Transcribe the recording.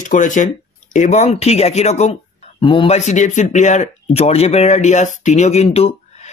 করেছেন। এবং ঠিক একই রকম মুম্বাই সিটি এফসির প্লেয়ার জর্জে পেরেরা ডিয়াস, তিনিও কিন্তু